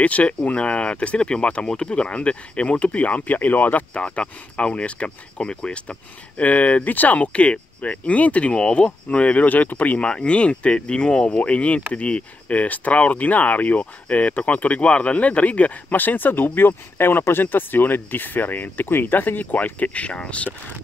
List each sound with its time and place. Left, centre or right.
0.0 s speech: left
9.9 s speech: left